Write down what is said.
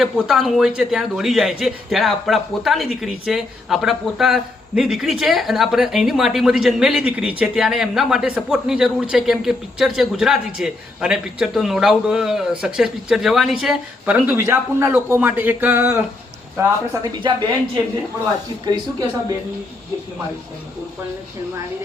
પોતાનું હોય છે ત્યાં દોડી જાય છે. ત્યારે આપણા પોતાની દીકરી છે, આપણા પોતાની દીકરી છે અને આપણે અહીંની માટીમાંથી જન્મેલી દીકરી છે, ત્યારે એમના માટે સપોર્ટની જરૂર છે. કેમ કે પિક્ચર છે ગુજરાતી છે અને પિક્ચર તો no doubt success picture જવાની છે, પરંતુ વિજાપુરના લોકો માટે એક આપણે સાથે બીજા બેન છે, એમને પણ વાતચીત કરીશું કે બેન જે ફિલ્મ આવી છે? કુરપલની ફિલ્મ આવી.